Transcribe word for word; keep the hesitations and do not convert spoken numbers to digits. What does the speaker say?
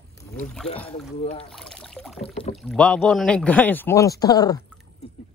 Babon ini guys, monster.